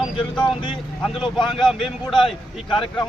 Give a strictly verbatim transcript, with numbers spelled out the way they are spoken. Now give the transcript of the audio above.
జరుగుతూ ఉంది. అందులో భాగంగా మేము కూడా ఈ కార్యక్రమం.